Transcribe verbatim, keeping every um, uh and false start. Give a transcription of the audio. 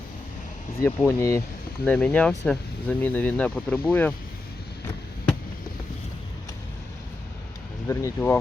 З Японії не мінявся, заміни він не потребує. Зверніть увагу.